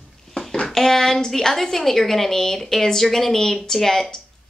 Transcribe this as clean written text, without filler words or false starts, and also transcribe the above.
And the other thing that you're gonna need is you're gonna need to get